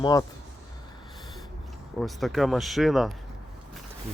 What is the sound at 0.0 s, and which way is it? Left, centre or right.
Speech, centre.